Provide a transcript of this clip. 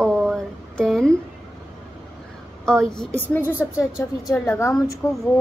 और then इसमें जो सबसे अच्छा फीचर लगा मुझको वो